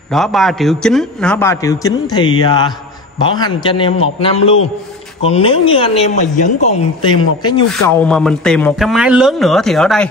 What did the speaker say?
Đó, 3,9 triệu, nó 3,9 triệu thì bảo hành cho anh em một năm luôn. Còn nếu như anh em mà vẫn còn tìm một cái nhu cầu mà mình tìm một cái máy lớn nữa thì ở đây.